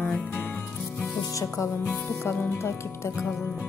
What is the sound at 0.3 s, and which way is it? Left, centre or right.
Music, left.